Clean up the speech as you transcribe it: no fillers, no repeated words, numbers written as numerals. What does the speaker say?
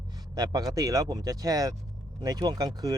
แต่ปกติแล้วผมจะแช่ในช่วงกลางคืน